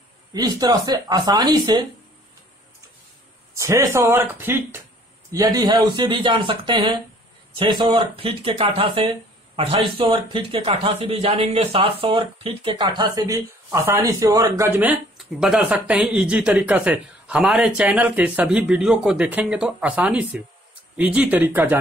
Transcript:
इस तरह से आसानी से 600 वर्ग फीट यदि है उसे भी जान सकते हैं। 600 वर्ग फीट के काठा से, 2800 वर्ग फीट के काठा से भी जानेंगे, 700 वर्ग फीट के काठा से भी आसानी से वर्ग गज में बदल सकते हैं इजी तरीका से। हमारे चैनल के सभी वीडियो को देखेंगे तो आसानी से इजी तरीका जान।